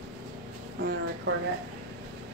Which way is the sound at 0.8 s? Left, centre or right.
Right.